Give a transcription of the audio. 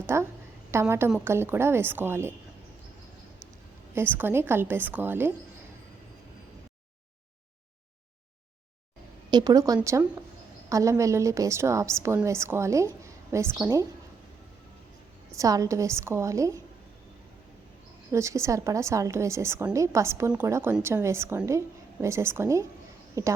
తర్వాత టమాటా ముక్కల్ని కూడా వేసుకోవాలి. వేసుకొని కలిపేసుకోవాలి. ఇప్పుడు కొంచెం అల్లం వెల్లుల్లి paste half spoon వేసుకోవాలి. వేసుకొని సాల్ట్ వేసుకోవాలి. రుచికి సరిపడా సాల్ట్ వేసేసుకోండి. పసుపును కూడా కొంచెం వేసుకోండి. వేసేసుకొని ఈ